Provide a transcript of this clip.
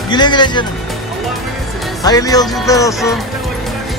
Güle güle canım. Hayırlı yolculuklar olsun.